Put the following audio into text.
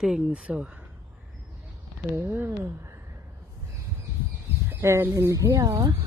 Things so. Oh. And in here.